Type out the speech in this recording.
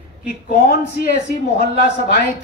कि कौन सी ऐसी मोहल्ला सभाएं।